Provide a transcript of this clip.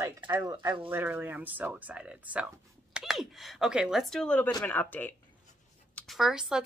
Like, I literally am so excited. So, okay, let's do a little bit of an update. First, let's